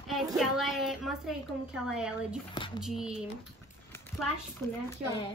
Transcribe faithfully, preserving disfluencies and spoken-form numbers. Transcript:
É que ela é... Mostra aí como que ela é. Ela é de, de plástico, né? Aqui, ó. É.